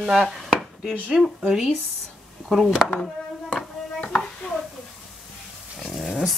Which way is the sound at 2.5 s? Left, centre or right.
Centre.